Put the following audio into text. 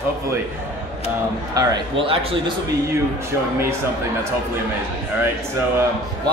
Hopefully. All right. Well, actually, this will be you showing me something that's hopefully amazing. All right. So.